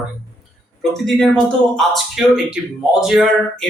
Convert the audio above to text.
প্রতিদিনের মতো আজকেও একটি মজার।